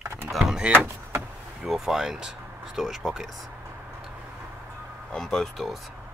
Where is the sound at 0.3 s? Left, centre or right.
Centre.